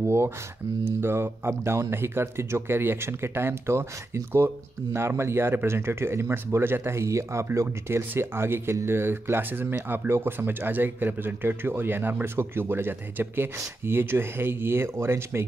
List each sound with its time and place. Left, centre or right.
0.0 s speech: right